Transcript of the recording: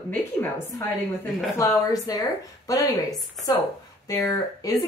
Mickey Mouse hiding within the flowers there. But anyways, so there is a